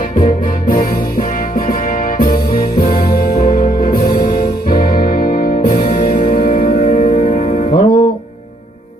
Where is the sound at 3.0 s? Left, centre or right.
Left.